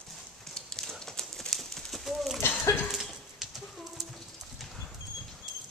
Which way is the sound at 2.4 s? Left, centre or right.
Left.